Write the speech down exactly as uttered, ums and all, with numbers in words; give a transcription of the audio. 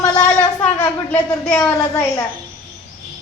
मला आल्यावर सांगा कुठल्या तर देवाला जायला.